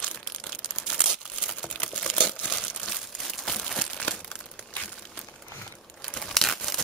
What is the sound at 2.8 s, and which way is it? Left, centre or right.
Crumpling, centre.